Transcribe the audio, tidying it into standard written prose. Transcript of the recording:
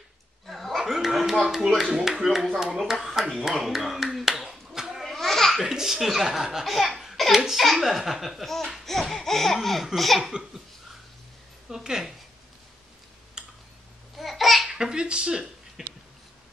我妈看了去，我看了，我讲侬勿吓人哦，我讲。别吃了，别吃了。OK，别吃。